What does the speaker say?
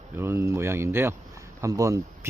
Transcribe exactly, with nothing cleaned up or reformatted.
이런 모양인데요. 한번.